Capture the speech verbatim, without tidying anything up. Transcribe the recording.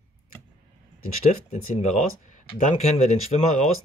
Den Stift, den ziehen wir raus. Dann können wir den Schwimmer rausnehmen.